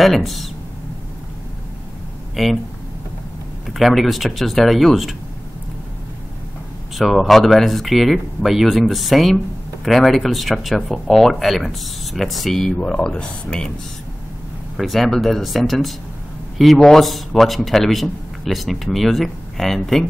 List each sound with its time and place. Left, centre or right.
0.0 s a man's voice: centre
2.3 s speech: centre
3.7 s a man's voice: centre
7.0 s a man's voice: centre
14.8 s a man's voice: centre